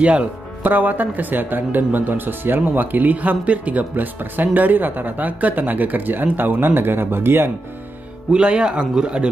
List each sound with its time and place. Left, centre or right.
0.0 s speech: right
8.3 s speech: centre